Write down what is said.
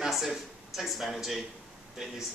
Massive, takes some energy, bit useless.